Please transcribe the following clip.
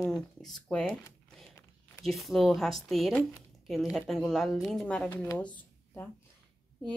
Square de flor rasteira, aquele retangular lindo e maravilhoso, tá? E